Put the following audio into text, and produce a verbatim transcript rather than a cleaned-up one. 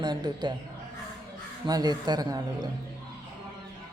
ഉണ്ട് കേട്ടോ മഴയത്തിറങ്ങാനുള്ളത്.